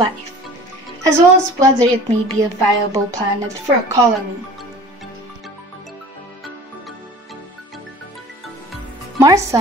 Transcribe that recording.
Life, as well as whether it may be a viable planet for a colony. Marsa